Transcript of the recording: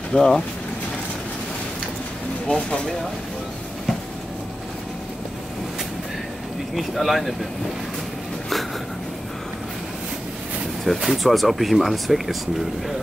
Ja. Ich brauche ein paar mehr, weil ich nicht alleine bin. Der tut so, als ob ich ihm alles wegessen würde.